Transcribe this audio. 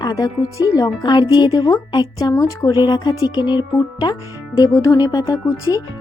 আদা কুচি, লঙ্কা, আর দিয়ে দেবো 1 চামচ করে রাখা চিকেনের পুরটা, দেবো ধনেপাতা কুচি।